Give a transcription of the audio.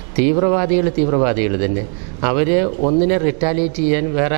തീവ്രവാദികൾ തീവ്രവാദികൾ തന്നെ. അവർ ഒന്നിനെ റിട്ടാലിയേറ്റ് ചെയ്യാൻ വേറെ.